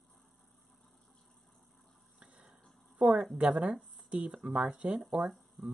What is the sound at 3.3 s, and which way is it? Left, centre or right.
Speech, right.